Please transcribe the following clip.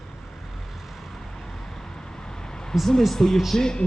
Ми з вами стоячи.